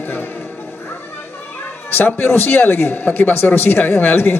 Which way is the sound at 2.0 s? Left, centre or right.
Left.